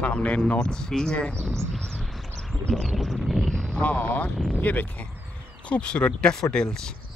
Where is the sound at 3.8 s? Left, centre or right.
Left.